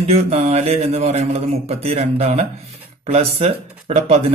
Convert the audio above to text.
4 എന്ന് പറയുമ്പോൾ അത് 32 ആണ്. പ്ലസ് ഇവിടെ 16.